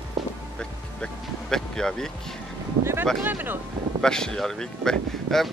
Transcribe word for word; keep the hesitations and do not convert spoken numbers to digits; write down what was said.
Bek, Bek, Bekkjarvik. Ruben, hvor er vi nå? Bæsjarvik Be eh,